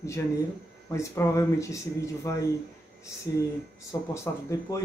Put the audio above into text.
de janeiro, mas provavelmente esse vídeo vai ser só postado depois.